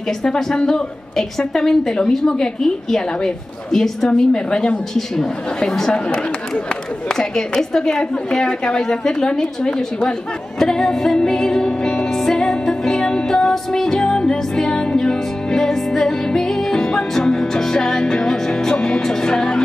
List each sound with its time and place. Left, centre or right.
0.2 s a woman's voice: centre
6.0 s chatter: centre
7.1 s a woman's voice: centre
10.6 s music: centre